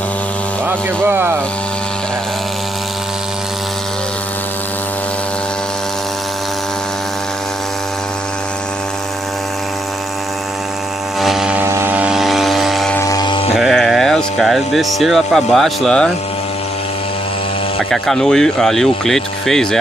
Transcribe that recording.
Vamos que vamos. É, os caras desceram lá pra baixo lá. Aqui a canoa ali o Cleito que fez.